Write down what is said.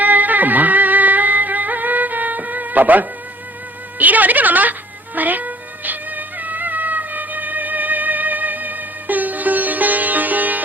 அம்மா. பாப்பா. இத வந்துட்டு மாமா வரேன்.